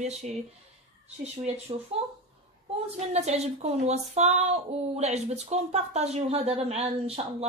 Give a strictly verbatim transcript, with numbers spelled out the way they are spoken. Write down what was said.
شي شي شوية تشوفوا. ونتمنى تعجبكم الوصفة، ولا عجبتكم بارطاجيوها دابا مع ان شاء الله.